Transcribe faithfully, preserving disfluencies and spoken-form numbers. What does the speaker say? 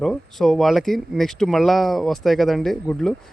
So వాళ్ళకి next మళ్ళా వస్తాయి కదండి గుడ్లు.